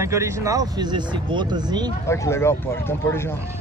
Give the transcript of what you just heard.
Tanque original, fiz esse gotazinho. Olha que legal, pô, tampa original.